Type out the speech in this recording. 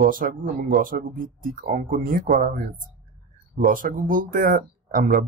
লসাগু এবং গসাগু ভিত্তিক অঙ্ক নিয়ে করা হয়েছে। লসাগু বলতে আমরা